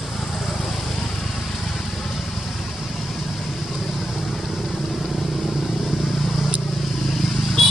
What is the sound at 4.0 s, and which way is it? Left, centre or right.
Vehicle, centre.